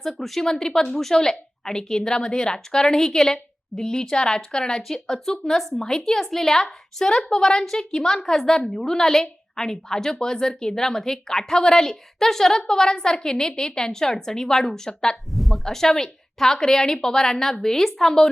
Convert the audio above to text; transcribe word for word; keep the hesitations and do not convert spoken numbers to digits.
कृषी मंत्रीपद भूषवलंय आणि केंद्रामध्ये राजकारणही केलंय. दिल्लीच्या राजकारणाची अचूक नस माहिती असलेल्या शरद पवारांचे किमान खासदार निवडून आले आणि भाजप जर केंद्रामध्ये काठावर आली तर शरद पवारांसारखे नेते त्यांच्या अडचणी वाढवू शकतात. मग अशा वेळी ठाकरे आणि पवारांना वेळीच थांबवणं.